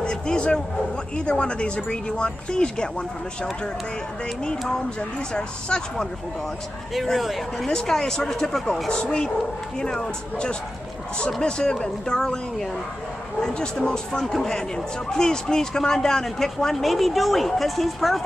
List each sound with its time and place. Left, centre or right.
0.0 s a sound: centre
1.1 s speech: centre
5.3 s speech: centre
6.9 s speech: centre
8.9 s speech: centre